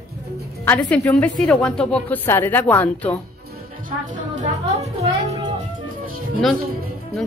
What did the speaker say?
Ad esempio un vestito quanto può costare? Da quanto? Partono da 8 euro. Non